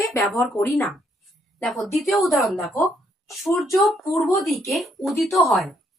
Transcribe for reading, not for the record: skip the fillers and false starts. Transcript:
ব্যবহার করি না। দেখো দ্বিতীয় উদাহরণ দেখো, সূর্য পূর্ব দিকে উদিত হয়।